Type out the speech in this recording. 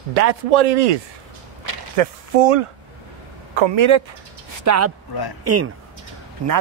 That's what it is. The full committed stab in. Not.